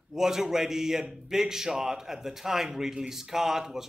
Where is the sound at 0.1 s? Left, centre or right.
Centre.